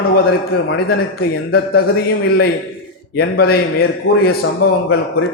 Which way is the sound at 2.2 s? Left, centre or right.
Left.